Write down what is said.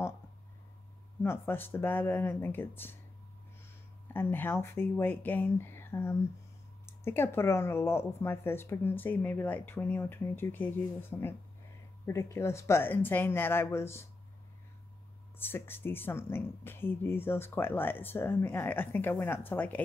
I'm not fussed about it. I don't think it's unhealthy weight gain. I think I put on a lot with my first pregnancy, maybe like 20 or 22 kgs or something ridiculous. But in saying that, I was 60 something kgs. I was quite light. So I mean, I think I went up to like